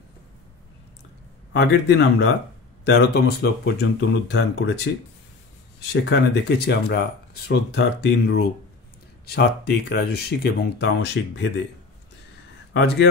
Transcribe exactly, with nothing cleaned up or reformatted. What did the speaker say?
আগের দিন আমরা তেরোতম শ্লোক পর্যন্ত অনুধ্যায়ন করেছি। সেখানে দেখেছি আমরা শ্রদ্ধার তিন রূপ, সাত্ত্বিক, রাজসিক এবং তামসিক ভেদে। আজকে।